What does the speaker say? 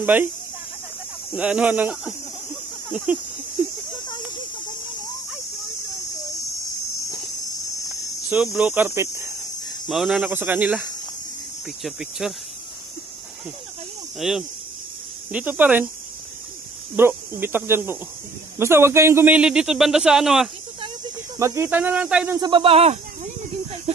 Bay? Na ano ng So, blue carpet. Mauna na ako sa kanila. Picture, picture. Ayun. Dito pa rin. Bro, bitak dyan, bro. Basta huwag kayong gumilid dito banda sa ano ha. Magkita na lang tayo dun sa baba ha.